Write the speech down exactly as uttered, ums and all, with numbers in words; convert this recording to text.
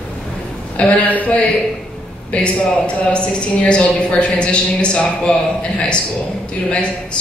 I went on to play baseball until I was sixteen years old before transitioning to softball in high school. Due to my